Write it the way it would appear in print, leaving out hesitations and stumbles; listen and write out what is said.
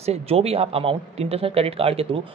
से जो भी आप amount international credit card के थ्रू।